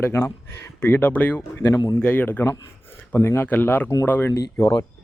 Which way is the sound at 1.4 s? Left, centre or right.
Left.